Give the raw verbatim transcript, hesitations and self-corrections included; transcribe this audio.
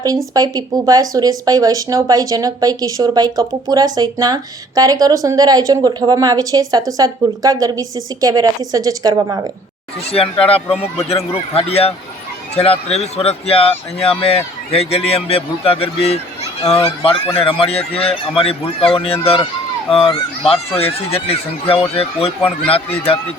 પ્રિન્સભાઈ પીપુભાઈ, સુરેશભાઈ વૈષ્ણવભાઈ, જનકભાઈ કિશોરભાઈ કપુપુરા સહિતના કાર્યકરો સુંદર આયોજન ગોઠવવામાં આવે છે. સાથોસાથ ભૂલકા ગરબી સીસી કેમેરાથી સજ્જ કરવામાં આવે. સીસી અંટાળા, પ્રમુખ, બજરંગ ગ્રુપ ખાડિયા. છેલ્લા ત્રેવીસ વર્ષથી આ અહીંયા અમે જય ગેલી અંબે ભૂલકા ગરબી અ, બાળકોને રમાડીએ છીએ. અમારી ભૂલકાઓની અંદર બારસો એંસી જેટલી સંખ્યાઓ છે. કોઈ પણ જ્ઞાતિ જાતિ.